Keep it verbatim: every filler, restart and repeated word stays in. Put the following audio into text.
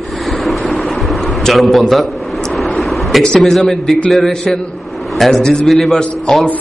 চরমপন্থা। Extremism in declaration as disbelievers all.